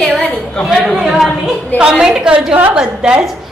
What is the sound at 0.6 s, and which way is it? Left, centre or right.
A woman's voice, centre.